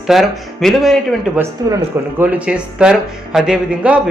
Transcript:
విలువైనటువంటి వస్తువులను కొనుగోలు చేస్తారు. అదేవిధంగా.